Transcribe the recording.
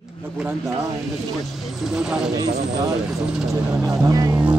De 40 anys, de 50, tu veus ara ells i tal, que són gent de la meva edat.